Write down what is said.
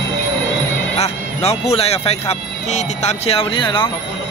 อ่ะน้องพูดอะไรกับแฟนคลับที่ติดตามเชียร์วันนี้หน่อยน้อง ขอบคุณทุก